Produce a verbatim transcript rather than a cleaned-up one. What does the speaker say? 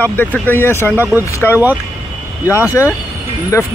आप देख सकते हैं ये Santa cruise sky walk, यहाँ से लेफ्ट।